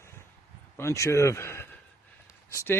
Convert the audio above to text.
Bunch of sticks.